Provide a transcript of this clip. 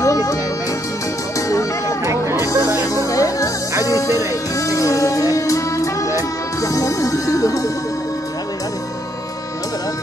How do you say that?